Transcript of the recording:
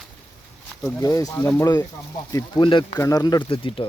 നമ്മൾ ടിപ്പുവിന്റെ കിണറിന്റെ അടുത്ത് എത്തിട്ടോ.